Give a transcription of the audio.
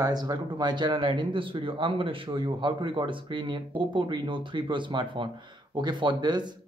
Guys, welcome to my channel, and in this video I'm going to show you how to record a screen in Oppo Reno3 Pro smartphone. Okay, for this